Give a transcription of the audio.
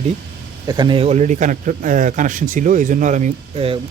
এখানে already connection ছিল, এই জন্য আর আমি।